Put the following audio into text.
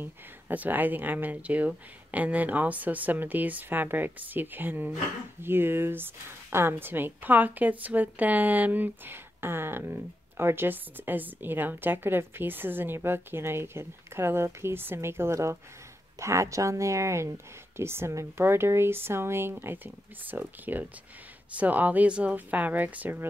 That's what I think I'm going to do. And then also some of these fabrics you can use to make pockets with them, or just as, you know, decorative pieces in your book. You know, you could cut a little piece and make a little patch on there and do some embroidery sewing. I think it's so cute. So all these little fabrics are